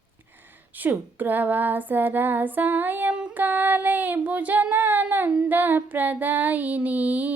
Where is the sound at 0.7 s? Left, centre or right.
Right.